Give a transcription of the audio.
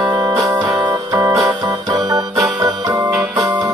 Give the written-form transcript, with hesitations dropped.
(no speech)